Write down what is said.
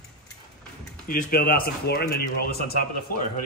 You just build out some floor and then you roll this on top of the floor. What do